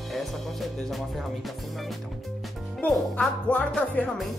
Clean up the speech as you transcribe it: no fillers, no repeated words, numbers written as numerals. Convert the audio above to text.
Essa com certeza é uma ferramenta fundamental. Bom, a quarta ferramenta